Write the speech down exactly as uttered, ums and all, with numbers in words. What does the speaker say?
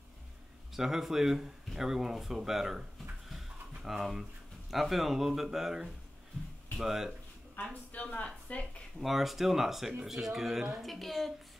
So hopefully everyone will feel better. Um, I'm feeling a little bit better, but I'm still not sick. Laura's still not sick, which is good. Tickets.